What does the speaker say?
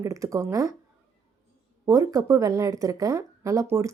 எடுத்துக்கோங்க. ஒரு கப்பு வெல்லம் எடுத்திருக்கேன். நல்லா பொடி.